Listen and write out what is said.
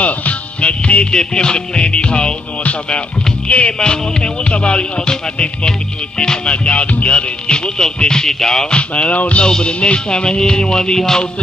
Up? Now shit just pimping and playing these hoes, you know what I'm talking about? Yeah, man, you know what I'm saying? What's up all these hoes talking about they fuck with you and shit, talking about y'all together and shit. What's up with this shit, dog? Man, I don't know, but the next time I hear any one of these hoes